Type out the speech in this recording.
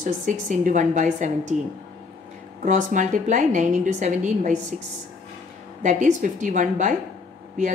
So 6 into 1 by 17. Cross multiply 9 into 17 by 6. That is 51 by, we are